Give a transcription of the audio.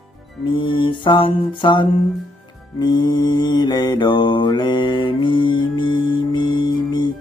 มีซอนซอน มีเรโดเรมีมีมีมี